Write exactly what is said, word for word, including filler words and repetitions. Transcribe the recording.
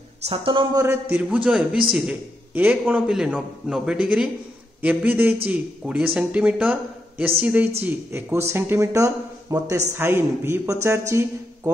ସାତ ନମ୍ବରରେ ତ୍ରିଭୁଜ ଏବିସିରେ ଏ କୋଣ ପିଲେ ନବେ ଡିଗ୍ରୀ, ଏ ବି ଦେଇଛି କୋଡ଼ିଏ ସେଣ୍ଟିମିଟର, ଏସି ଦେଇଛି ଏକୋଇଶ ସେଣ୍ଟିମିଟର। ମୋତେ ସାଇନ୍ ବି ପଚାରିଛି।